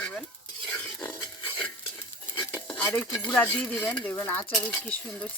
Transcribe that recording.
আর একটু গুঁড়া দিয়ে দিবেন, দেখবেন আচারের কি সুন্দর।